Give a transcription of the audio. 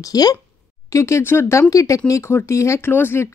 देखिए, क्योंकि जो दम की टेक्निक होती है क्लोज लिड।